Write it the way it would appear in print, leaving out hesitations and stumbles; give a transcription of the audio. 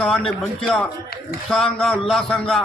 మంచిగా ఉత్సాహంగా ఉల్లాసంగా.